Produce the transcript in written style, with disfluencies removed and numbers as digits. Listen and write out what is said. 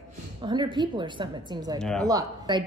100 people or something, it seems like. Yeah. A lot. I